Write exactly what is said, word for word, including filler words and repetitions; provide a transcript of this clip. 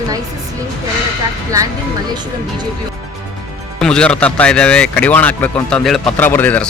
ISIS linked terror attack planned in Malleshwaram B J P. ಮುಜುಗರ ತರ್ತಾ ಇದ್ದೇವೆ, ಕಡಿವಾಣ ಹಾಕಬೇಕು ಅಂತಂದೇಳಿ ಪತ್ರ ಬರೆದಿದ್ದಾರೆ.